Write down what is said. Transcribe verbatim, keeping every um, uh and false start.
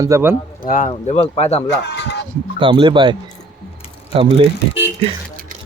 पण. हा, ते बघ, पाय थांबला. थांबले, पाय थांबले.